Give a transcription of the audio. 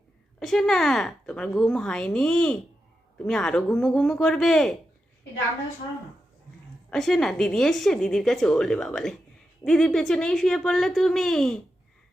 ও সোনা, তোমার ঘুম হয়নি? তুমি আরো ঘুমু ঘুমু করবে। ও সোনা, দিদি এসছে, দিদির কাছে। ওলে বাবালে, দিদির পেছনেই শুয়ে পড়লে তুমি।